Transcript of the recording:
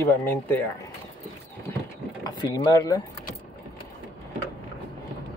A filmarla.